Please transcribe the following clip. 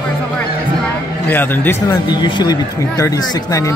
Yeah, they're in Disneyland, they're usually between $36.99.